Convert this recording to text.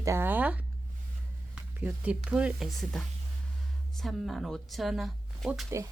뷰티풀 에스더 35,000원. 꽃대.